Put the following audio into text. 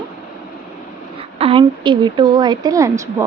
And ఇవి 2 అయితే lunch box.